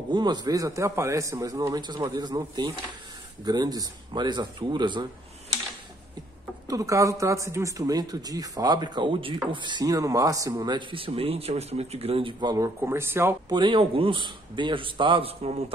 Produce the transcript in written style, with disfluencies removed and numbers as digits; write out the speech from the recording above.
Algumas vezes até aparecem, mas normalmente as madeiras não têm grandes marezaturas, né? Em todo caso, trata-se de um instrumento de fábrica ou de oficina no máximo, né? Dificilmente é um instrumento de grande valor comercial, porém alguns bem ajustados, com uma